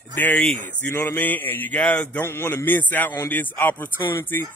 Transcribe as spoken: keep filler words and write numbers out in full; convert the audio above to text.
there is. You know what I mean? And you guys don't want to miss out on this opportunity.